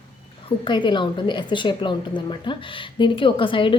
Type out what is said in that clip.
Hook అయితే ఇలా ఉంటుంది, ఎస్ షేప్లో ఉంటుంది అనమాట. దీనికి ఒక సైడ్.